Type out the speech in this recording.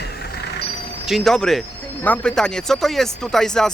Dzień dobry. Mam pytanie, co to jest tutaj za